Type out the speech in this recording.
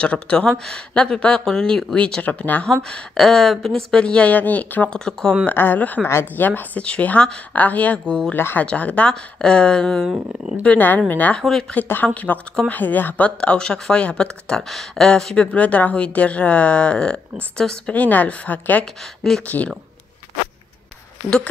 جربتوهم؟ La plupart يقولوا لي oui جربناهم. بالنسبة ليا يعني كما قلت لكم لحوم عادية، ما حسيتش فيها arrière-goût ولا حاجة هكذا. بنان مناح، و les prix تاعهم كما قلت لكم يهبط او chaque fois يهبط أكثر. في باب الواد راهو يدير 76,000 هكاك للكيلو. دوكا.